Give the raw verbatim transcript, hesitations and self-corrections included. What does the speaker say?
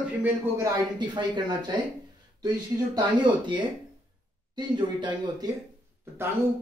Female को अगर identify करना चाहे तो इसकी जो टांगे होती है, तीन जोड़ी टांगे होती है, तो टांगों।